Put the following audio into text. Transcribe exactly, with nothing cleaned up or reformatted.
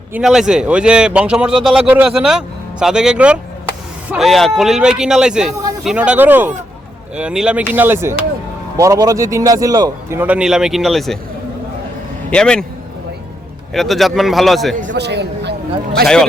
কিনা লাইছে ওই যে বংশমর্যাদা গরু আছে না সাদেক এগ্রোর, এই আহ, খলিল ভাই কিনা লাইছে তিনোটা গরু, এ, নিলামে কিনা লাইছে। বড় বড় যে তিনটা ছিল তিনোটা নিলামে কিনা লাইছে। ইয়ামিন, এটা তো জাতমান ভালো আছে, সাইওয়াল।